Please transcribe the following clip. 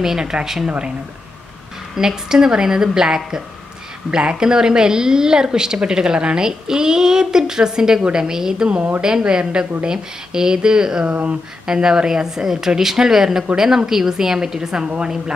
Main attraction എന്ന് പറയുന്നത്. Next എന്ന് പറയുന്നത് ബ്ലാക്ക്. ബ്ലാക്ക് എന്ന് പറയുമ്പോൾ എല്ലാവർക്കും ഇഷ്ടപ്പെട്ടൊരു കളറാണ്. ഏത് ഡ്രസ്സിന്റെ കൂടെയും, ഏത് മോഡേൺ വെയറിന്റെ കൂടെയും, ഏത് എന്താ പറയുക ട്രഡീഷണൽ വെയറിന്റെ കൂടെയും നമുക്ക് യൂസ് ചെയ്യാൻ പറ്റിയൊരു സംഭവമാണ് ഈ ബ്ലാക്ക്.